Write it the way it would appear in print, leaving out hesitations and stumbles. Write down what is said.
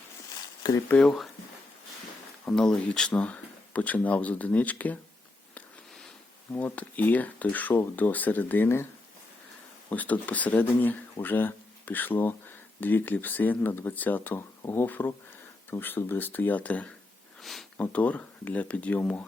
Кріпив аналогічно, починав з одинички. От, і дійшов до середини. Ось тут посередині вже пішло дві кліпси на 20-ту гофру, тому що тут буде стояти мотор для підйому.